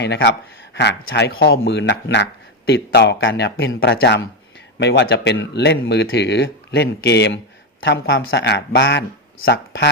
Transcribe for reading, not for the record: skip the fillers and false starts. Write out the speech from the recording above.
นะครับ หากใช้ข้อมือหนักๆติดต่อกันเนี่ยเป็นประจำ ไม่ว่าจะเป็นเล่นมือถือ เล่นเกมทำความสะอาดบ้าน ซักผ้า